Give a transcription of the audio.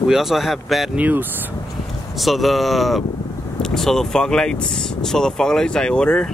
We also have bad news. So the fog lights I ordered.